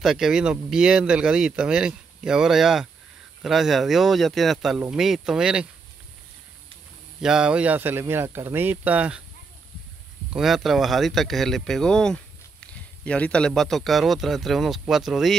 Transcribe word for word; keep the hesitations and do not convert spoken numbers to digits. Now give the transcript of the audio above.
Que vino bien delgadita, miren. Y ahora ya, gracias a Dios, ya tiene hasta el lomito, miren. Ya hoy ya se le mira carnita. Con esa trabajadita que se le pegó. Y ahorita les va a tocar otra entre unos cuatro días.